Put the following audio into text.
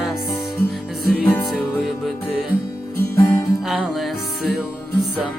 Нас звідси вибити, але сил.